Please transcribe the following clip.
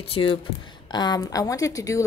YouTube. I wanted to do